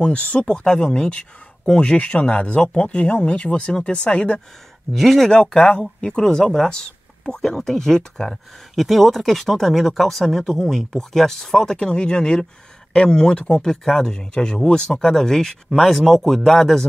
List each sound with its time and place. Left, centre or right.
0.0 s speech: left
4.9 s speech: centre
5.3 s speech: left